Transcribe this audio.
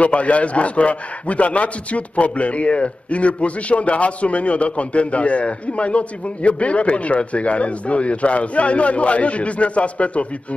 Up as the highest goal scorer with an attitude problem in a position that has so many other contenders, he might not even. You're being patriotic and it's good. You're trying to see. Yeah, I know the business aspect of it.